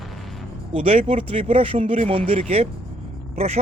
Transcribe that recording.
উদয়পুর ত্রিপুরা সুন্দরী মন্দিরকে।